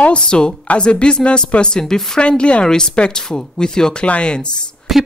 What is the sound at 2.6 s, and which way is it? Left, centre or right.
Speech, left.